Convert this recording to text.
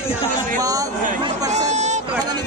Good person. पता नहीं।